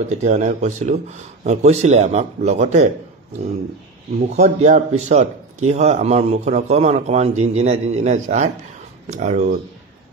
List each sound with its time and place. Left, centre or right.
0.1 s speech: right
4.3 s speech: right